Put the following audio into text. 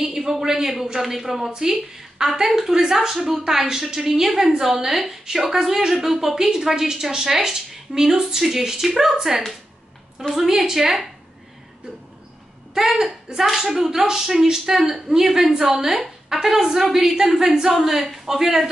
I w ogóle nie był w żadnej promocji. A ten, który zawsze był tańszy, czyli niewędzony, się okazuje, że był po 5,26 minus 30%. Rozumiecie? Ten zawsze był droższy niż ten niewędzony, a teraz zrobili ten wędzony o wiele